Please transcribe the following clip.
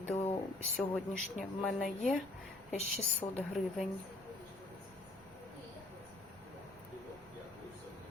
Відео сьогоднішнє в мене є 600 гривень.